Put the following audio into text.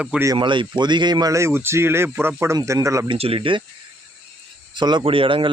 கூடிய மலை பொதிகை மலை உச்சியிலே புறப்படும் தென்றல் அப்படின்னு சொல்லிட்டு சொல்லக்கூடிய இடங்கள்.